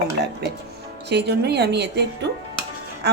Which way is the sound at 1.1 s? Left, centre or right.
Right.